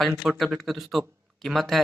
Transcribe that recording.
4 tablet के दोस्तों कीमत है।